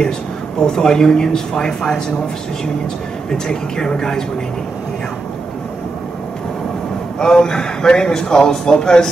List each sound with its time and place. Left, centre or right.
0.6 s speech: centre
3.3 s speech: centre
7.2 s speech: centre